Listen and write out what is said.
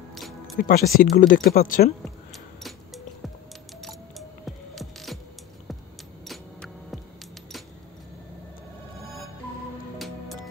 পাশে সিটগুলো দেখতে পাচ্ছেন।